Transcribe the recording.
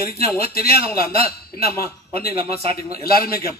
தெரிஞ்சவங்க, தெரியாதவங்களா இருந்தா என்னம்மா வந்தீங்களாம்மா சாப்பிட்டீங்களா எல்லாருமே கேட்போம்.